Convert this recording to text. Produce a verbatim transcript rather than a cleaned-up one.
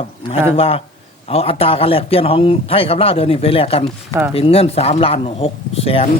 หมายถึงว่าเอาอัตราการแลกเปลี่ยนของไทยกับลาวเดี๋ยวนี้ไปแลกกัน ค่ะ เป็นเงินสามล้านหกแสน